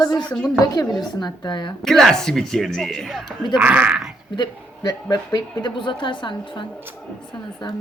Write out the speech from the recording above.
Alabilirsin, bunu dökebilirsin hatta ya. Klasi bitirdi. Bir de buz atarsan lütfen. Sana zahmet.